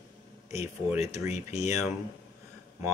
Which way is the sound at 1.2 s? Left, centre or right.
Left.